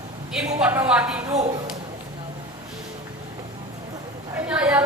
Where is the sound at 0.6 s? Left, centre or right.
Centre.